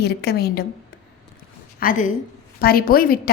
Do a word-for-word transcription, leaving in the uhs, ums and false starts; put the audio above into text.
இருக்க வேண்டும். அது பறிபோய்விட்டால்.